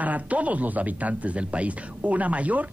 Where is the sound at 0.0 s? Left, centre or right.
Right.